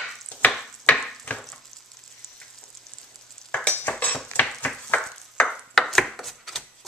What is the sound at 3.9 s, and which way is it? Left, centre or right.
Cutlery, left.